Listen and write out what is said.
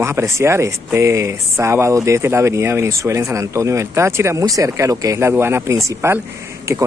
Apreciar este sábado desde la Avenida Venezuela en San Antonio del Táchira, muy cerca de lo que es la aduana principal que